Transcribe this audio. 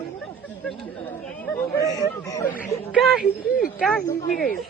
Kahihi, kahihi guys.